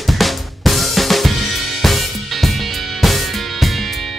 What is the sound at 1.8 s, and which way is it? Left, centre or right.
Music, centre.